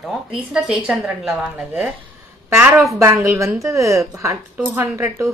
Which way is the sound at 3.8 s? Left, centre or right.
Centre.